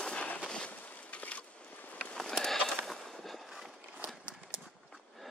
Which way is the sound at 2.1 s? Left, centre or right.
Centre.